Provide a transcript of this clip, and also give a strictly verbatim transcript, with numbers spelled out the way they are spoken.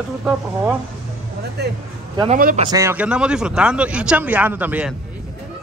Por favor. Que andamos de paseo, que andamos disfrutando y chambeando también.